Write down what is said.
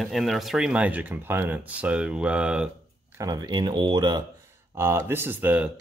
And there are three major components, so kind of in order. This is the